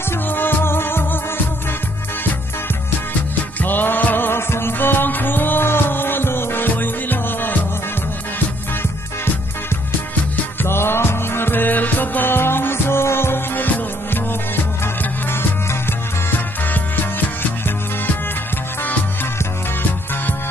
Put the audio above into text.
Tha fun vang khua loi la tlang rel ka bang zo lo.